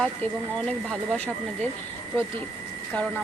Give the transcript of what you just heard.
এবং অনেক ভালোবাসা আপনাদের প্রতি, কারণ।